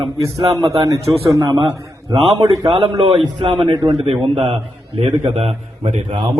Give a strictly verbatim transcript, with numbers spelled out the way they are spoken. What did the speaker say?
ఇస్లాం మతాన్ని చూస్తున్నామా? రాముడి కాలంలో ఇస్లాం అనేటువంటిది ఉందా? లేదు కదా. మరి రాముడు.